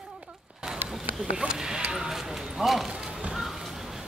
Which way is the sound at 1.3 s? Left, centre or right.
Centre.